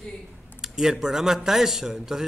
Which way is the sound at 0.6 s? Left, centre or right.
Centre.